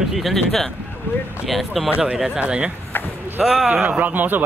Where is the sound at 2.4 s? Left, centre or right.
Right.